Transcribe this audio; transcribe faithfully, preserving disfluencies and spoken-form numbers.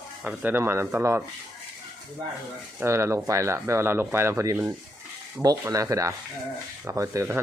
เอาไปเติมน้ำมันน้ำตลอด ที่บ้านเหรอ เออเราลงไปละแบบว่าเราลงไปแล้วพอดีมันบกนะคือดา เออ เราก็ไปเติม